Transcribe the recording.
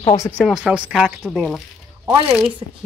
Posso pra você mostrar os cactos dela. Olha esse aqui.